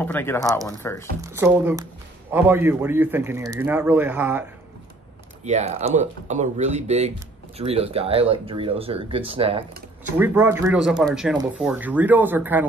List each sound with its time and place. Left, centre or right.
0.0 s speech: centre
1.2 s a man's voice: centre
5.4 s speech: right
10.1 s speech: centre